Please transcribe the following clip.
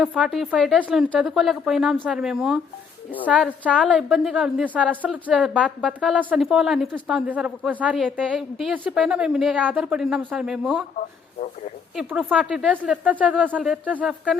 45 days నేను చదువుకోలేకపోయినాం sir మేము. Sir చాలా ఇబ్బందిగా ఉంది సార్. అసలు బతకాలా చనిపోవాలా అనిపిస్తుంది సార్ ఒక్కోసారి అయితే. డిఎస్సి పైన మేము ఆధారపడినాం సార్ మేము. ఇప్పుడు 40 డేస్లో ఎట్లా చదువు అసలు ఎట్లా సార్? కానీ.